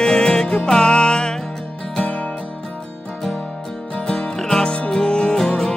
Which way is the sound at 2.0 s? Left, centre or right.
Left.